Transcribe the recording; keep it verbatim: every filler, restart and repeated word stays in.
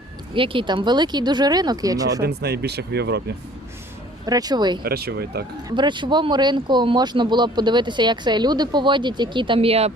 Який там великий дуже ринок є, чи що? Ну, один з найбільших в Європі. Речовий. Речовий, так. В речовому ринку можна було б подивитися, як це люди поводять, які там є.